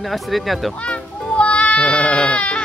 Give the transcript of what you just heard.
Ini Astridnya tuh. Wah.